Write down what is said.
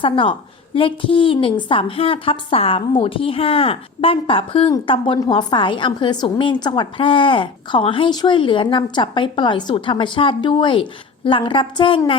เนาะเลขที่ 135/3 หมู่ที่ 5 บ้านป่าพึ่ง ตำบลหัวฝาย อำเภอสูงเม่น จังหวัดแพร่ ขอให้ช่วยเหลือนำจับไปปล่อยสู่ธรรมชาติด้วย หลังรับแจ้งนาย